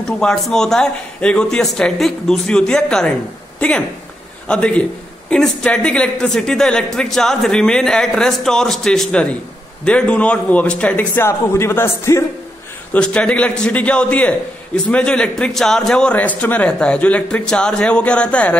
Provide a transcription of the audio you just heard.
Two parts में होता है, एक होती है स्टैटिक, दूसरी होती है करंट। ठीक है, अब देखिए, in static electricity the electric charge remain at rest और stationary, they do not move. अब स्टैटिक से आपको खुद ही पता है स्थिर, तो स्टैटिक इलेक्ट्रिसिटी क्या होती है, इसमें जो इलेक्ट्रिक चार्ज है वो रेस्ट में रहता है, जो इलेक्ट्रिक चार्ज है वो क्या रहता है,